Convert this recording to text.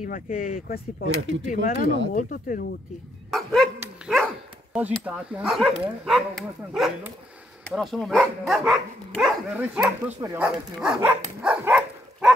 Prima che questi posti prima erano molto tenuti. Un po' agitati anche tre, però uno è tranquillo, però sono messi nel recinto, speriamo restino lì.